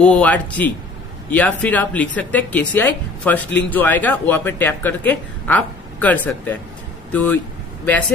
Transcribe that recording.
.org, या फिर आप लिख सकते हैं KCI, first link जो आएगा वहां पे टैप करके आप कर सकते हैं। तो वैसे।